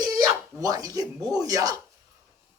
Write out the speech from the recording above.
와, 이게 뭐야?